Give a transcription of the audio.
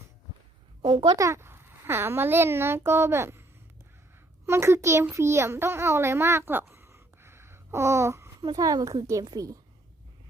ผมก็จะหามาเล่นนะ ก็แบบ มันคือเกมฟรีอะมันต้องเอาอะไรมากหรอก อ๋อไม่ใช่ มันคือเกมฟรี